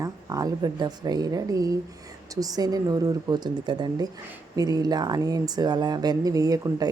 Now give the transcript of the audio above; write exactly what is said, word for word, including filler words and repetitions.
ఆలుగడ్డ fry ready. చూస్తేనే నోరూరిపోతుంది కదండి. మీరు ఇలా ఆనియన్స్ అలా అవన్నీ వేయకుండా.